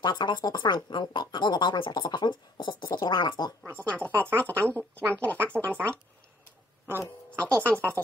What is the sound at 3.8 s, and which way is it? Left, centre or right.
Speech, centre.